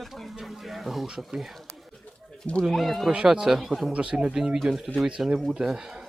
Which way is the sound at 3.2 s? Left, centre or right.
Centre.